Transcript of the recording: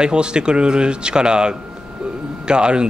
放してくれる力がある。